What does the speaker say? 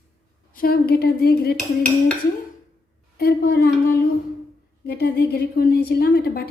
সব গেটা দিয়ে গ্রেট করে নিয়েছি। এরপর রাঙালু গেটা দিয়ে গ্রেট করে নিয়েছিলাম, এটা বাটি।